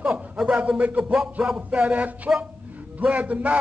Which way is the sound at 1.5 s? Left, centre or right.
Right.